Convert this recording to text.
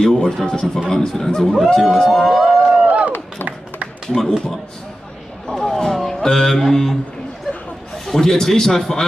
Theo, euch darf ich das schon verraten, es wird ein Sohn, der Theo ist wie mein Opa. Und die erträgt halt vor allem.